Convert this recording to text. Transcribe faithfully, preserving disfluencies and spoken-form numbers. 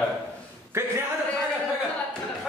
그냥, 그냥 하자. 탈락, 탈락.